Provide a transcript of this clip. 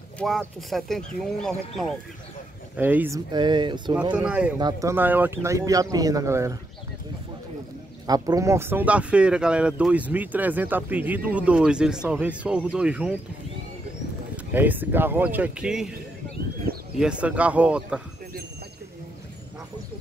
471 99. O seu Natanael. Nome? Natanael aqui na Ibiapina, galera. A promoção da feira, galera, 2.300 a pedido os dois. Eles só vendem só os dois juntos. É esse garrote aqui e essa garrota.